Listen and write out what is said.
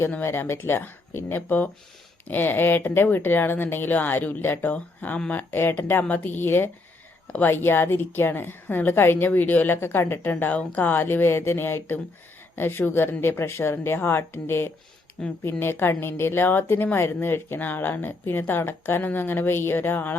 ഒന്നും വരാൻ പറ്റില്ല. പിന്നെ ഇപ്പോൾ ഏട്ടന്റെ വീട്ടിലാണെന്നുണ്ടെങ്കിലും ആരുമില്ല കേട്ടോ. ഏട്ടന്റെ അമ്മ തീരെ വയ്യാതിരിക്കുകയാണ്. നിങ്ങൾ കഴിഞ്ഞ വീഡിയോയിലൊക്കെ കണ്ടിട്ടുണ്ടാവും. കാല് വേദനയായിട്ടും ഷുഗറിന്റെ, പ്രഷറിന്റെ, ഹാർട്ടിന്റെ, പിന്നെ കണ്ണിന്റെ എല്ലാത്തിനും മരുന്ന് കഴിക്കുന്ന ആളാണ്. പിന്നെ നടക്കാനൊന്നും അങ്ങനെ വയ്യ ഒരാളാണ്.